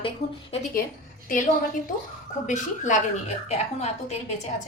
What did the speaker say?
দেখুন এদিকে তেলও আমার কিন্তু খুব বেশি লাগেনি, এখনও এত তেল বেঁচে আছে।